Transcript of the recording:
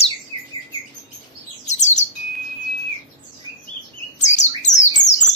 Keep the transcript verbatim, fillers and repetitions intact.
(no speech)